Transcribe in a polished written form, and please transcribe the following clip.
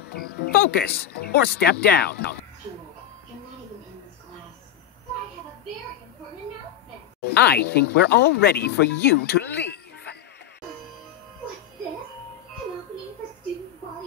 Focus, or step down. You're not even in this class. But I have a very important announcement. I think we're all ready for you to leave. What's this? An opening for student volleyball?